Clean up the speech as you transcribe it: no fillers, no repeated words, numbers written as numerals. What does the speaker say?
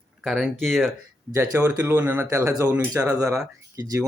कारण की ज्याच्यावरती लोन आहे ना त्याला जाऊन विचारा जरा की जीवन.